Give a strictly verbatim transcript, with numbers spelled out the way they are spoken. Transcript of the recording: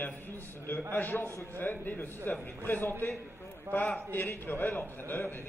Un fils de Agent Secret, né le six avril, présenté par Éric Leray, l'entraîneur.